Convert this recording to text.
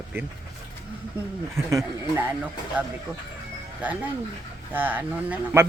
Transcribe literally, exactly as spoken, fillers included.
Tin. Ang inaano ko, sabi ko, sana sa ano na lang.